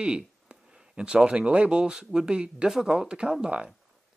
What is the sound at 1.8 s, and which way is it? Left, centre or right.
Speech, centre.